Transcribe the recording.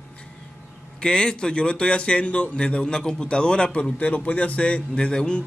Que esto yo lo estoy haciendo desde una computadora, pero usted lo puede hacer desde un